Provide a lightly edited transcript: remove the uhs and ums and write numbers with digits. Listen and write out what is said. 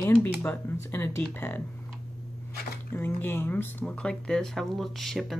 and B buttons, and a D-pad. And then games look like this, have a little chip in.